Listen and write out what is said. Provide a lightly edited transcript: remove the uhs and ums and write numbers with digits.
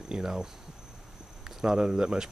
You know, it's not under that much